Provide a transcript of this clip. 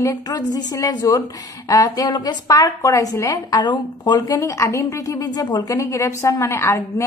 Electrode দিছিলে য'ত তেওঁলোকে স্পাৰ্ক কৰাইছিলে। আৰু ভলকেনিক, আদিম পৃথিৱীত যে ভলকেনিক ইৰেপশ্যন মানে।